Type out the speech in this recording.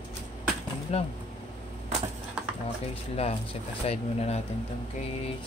Yun lang. Okay lang. Set aside muna natin tong case.